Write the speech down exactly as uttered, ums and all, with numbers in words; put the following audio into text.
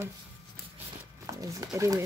Ремешок.